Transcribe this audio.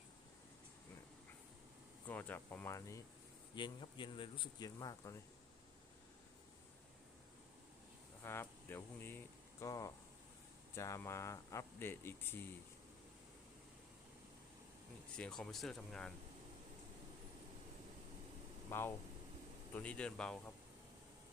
ก็จะประมาณนี้ เย็นครับเย็นเลยรู้สึกเย็นมากตอนนี้ นะครับ เดี๋ยวพรุ่งนี้ก็ จะมาอัปเดตอีกที นี่เสียงคอมเพรสเซอร์ทำงาน เบา ตัวนี้เดินเบาครับ